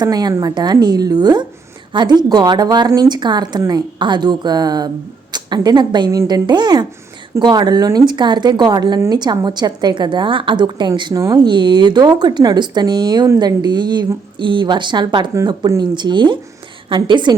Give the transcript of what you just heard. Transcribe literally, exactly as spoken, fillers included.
అన్నమాట నీళ్ళు. అది గోడవార నుంచి కారుతున్నాయి. అదొక అంటే నాకు భయం ఏంటంటే గోడల్లో నుంచి కారితే గోడలన్నీ చెమ్మొచ్చేస్తాయి కదా, అదొక టెన్షను. ఏదో ఒకటి నడుస్తూనే ఉందండి ఈ ఈ వర్షాలు పడుతున్నప్పటి నుంచి. అంటే.